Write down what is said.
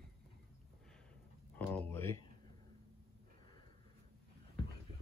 Hallway.